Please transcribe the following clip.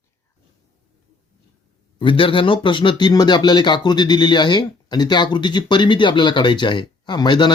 विद्यार्थ्यांनो, प्रश्न 3 मध्ये आपल्याला एक आकृती दिलेली आहे आणि त्या आकृतीची परिमिती आपल्याला काढायची आहे. हा मैदाना.